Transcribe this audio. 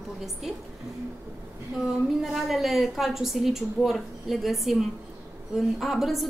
Povestit. Mineralele calciu, siliciu, bor le găsim în... Brânzul.